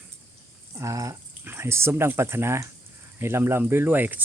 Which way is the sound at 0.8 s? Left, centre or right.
Right.